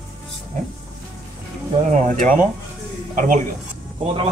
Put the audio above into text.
¿Eh? Bueno, nos llevamos al bólido. ¿Cómo trabaja?